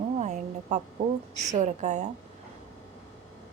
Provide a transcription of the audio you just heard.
And పప్పు, సొరకాయ.